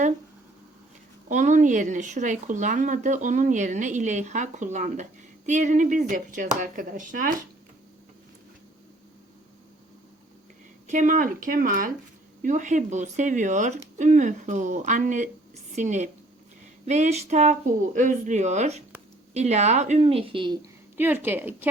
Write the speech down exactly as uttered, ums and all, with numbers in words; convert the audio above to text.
Onun yerine şurayı kullanmadı. Onun yerine ileyha kullandı. Diğerini biz yapacağız arkadaşlar. Kemal Kemal yuhibbu seviyor, ümmühü annesini ve yeştaku özlüyor, ila ümmihi. Diyor ki.